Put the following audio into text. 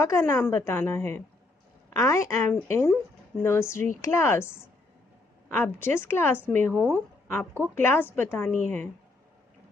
का नाम बताना है। I am in nursery class. आप जिस क्लास में हो आपको क्लास बतानी है।